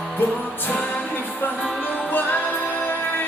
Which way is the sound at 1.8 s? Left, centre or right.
Left.